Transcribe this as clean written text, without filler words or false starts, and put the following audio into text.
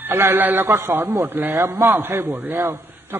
อะไรๆเราก็สอนหมดแล้วมอบให้หมดแล้วถ้า